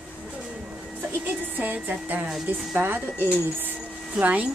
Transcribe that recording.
So it is said that this bird is flying.